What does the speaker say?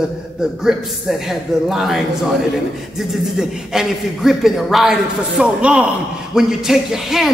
The grips that had the lines on it, and if you grip it and ride it for so long, when you take your hand